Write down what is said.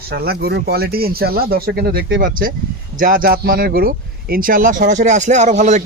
মাশাআল্লাহ, গরুর কোয়ালিটি ইনশাআল্লাহ দর্শক কিন্তু দেখতেই পাচ্ছে, যা জাতমানের গরু ইনশাআল্লাহ সরাসরি আসলে আরো ভালো দেখতে।